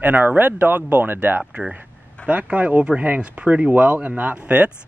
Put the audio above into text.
And our red dogbone adapter. That guy overhangs pretty well and that fits.